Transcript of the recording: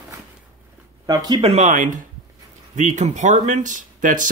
Now keep in mind, the compartment that